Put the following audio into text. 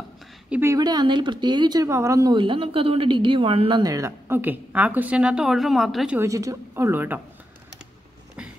ഇപ്പോൾ ഇവിടെ ആണെങ്കിൽ പ്രത്യേകിച്ചൊരു പവറൊന്നുമില്ല, നമുക്കതുകൊണ്ട് ഡിഗ്രി 1 എന്ന് എഴുതാം. ഓക്കെ, ആ ക്വസ്റ്റ്യനകത്ത് ഓർഡർ മാത്രമേ ചോദിച്ചിട്ട് ഉള്ളൂ കേട്ടോ.